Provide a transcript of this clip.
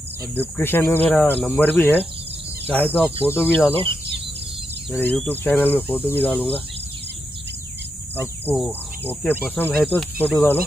और डिस्क्रिप्शन में मेरा नंबर भी है, चाहे तो आप फ़ोटो भी डालो, मेरे यूट्यूब चैनल में फ़ोटो भी डालूँगा। आपको ओके पसंद है तो फ़ोटो डालो।